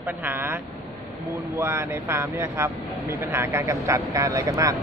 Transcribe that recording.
ปัญหา มูลวัวในฟาร์มเนี่ยครับมีปัญหาการกำจัดการอะไรกันมาก